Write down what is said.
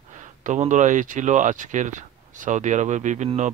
তো বন্ধুরা, এই ছিল আজকের সৌদি আরবের বিভিন্ন।